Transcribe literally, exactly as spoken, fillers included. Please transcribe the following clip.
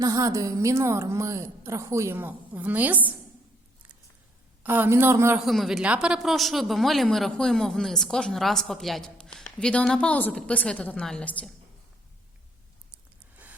Нагадую, мінор ми рахуємо вниз. А, мінор ми рахуємо від ля, перепрошую, бемолі ми рахуємо вниз, кожен раз по п'ять. Відео на паузу, підписуйте тональності.